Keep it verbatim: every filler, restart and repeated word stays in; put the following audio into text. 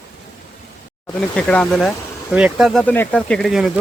अजून एक खेकडा आणलेला आहे. तो एकटाच जातो आणि एकटाच खेकडे घेऊन येतो.